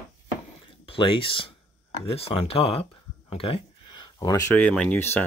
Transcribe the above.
Place this on top, okay? I want to show you my new scent.